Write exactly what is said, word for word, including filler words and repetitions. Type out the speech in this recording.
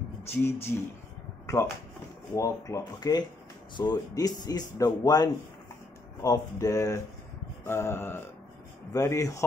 G G clock, wall clock. Okay, so this is the one of the uh, very hot.